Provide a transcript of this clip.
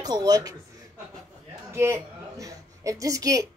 Look. Get if this get.